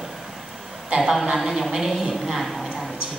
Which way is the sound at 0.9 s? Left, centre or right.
Centre.